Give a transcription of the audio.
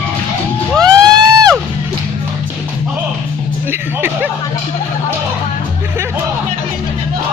Woo!